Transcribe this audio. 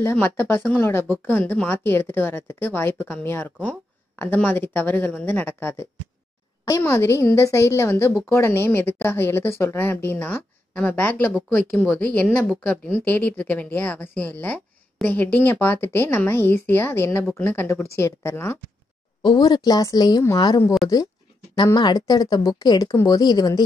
இல்லை மற்ற பசங்களோட புக்கை வந்து மாற்றி எடுத்துகிட்டு வர்றதுக்கு வாய்ப்பு கம்மியாக இருக்கும். அந்த மாதிரி தவறுகள் வந்து நடக்காது. அதே மாதிரி இந்த சைடில் வந்து புக்கோட நேம் எதுக்காக எழுத சொல்கிறேன் அப்படின்னா, நம்ம பேக்கில் புக் வைக்கும்போது என்ன புக்கு அப்படின்னு தேடிட்டு இருக்க வேண்டிய அவசியம் இல்லை. இந்த ஹெட்டிங்கை பார்த்துட்டே நம்ம ஈஸியாக அது என்ன புக்குன்னு கண்டுபிடிச்சி எடுத்துடலாம். ஒவ்வொரு கிளாஸ்லேயும் மாறும்போது நம்ம அடுத்தடுத்த புக்கு எடுக்கும்போது இது வந்து